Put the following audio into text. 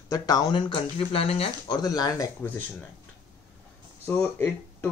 The Town and Country Planning Act or the Land Acquisition Act. So it